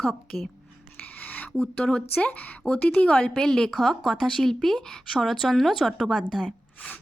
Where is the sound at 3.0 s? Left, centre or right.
Centre.